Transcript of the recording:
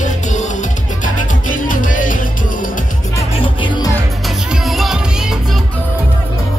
You got me cooking the way you do. You got me hooking. You want me to go.